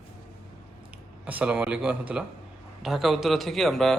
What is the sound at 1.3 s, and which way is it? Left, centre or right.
Speech, centre.